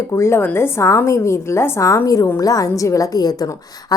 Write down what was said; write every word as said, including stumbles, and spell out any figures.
உள்ளே வந்து சாமி வீட்டில் சாமி ரூமில் அஞ்சு விளக்கு ஏற்றணும்.